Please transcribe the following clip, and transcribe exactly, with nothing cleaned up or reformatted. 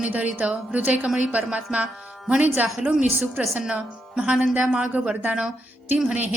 धरित हृदय कमळी परमात्मा म्हणे जाहलो मी सुप्रसन्न महानंदा माग वरदान. ती म्हणे.